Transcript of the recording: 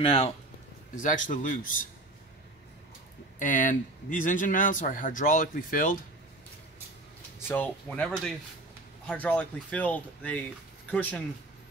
Mount is actually loose, and these engine mounts are hydraulically filled. So whenever they hydraulically filled, they cushion.